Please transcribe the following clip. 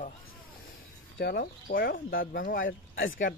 চলো পড়ো, দাঁত ভাঙো আজকে।